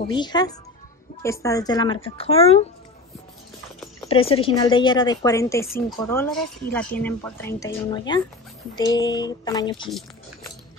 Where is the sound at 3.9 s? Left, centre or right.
Centre.